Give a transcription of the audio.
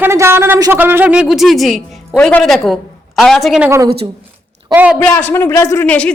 এখানে যাওয়া না, আমি সকালবেলা সব নিয়ে গুছিয়েছি, ওই ঘরে দেখো আর আছে কিনা কোনো কিছু। ও ব্রাশ, মানে ব্রাশ দুটো নিয়ে এসে।